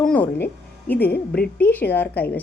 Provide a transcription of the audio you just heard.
90-ൽ ഇത് ബ്രിട്ടീഷുകാർ കൈവശം.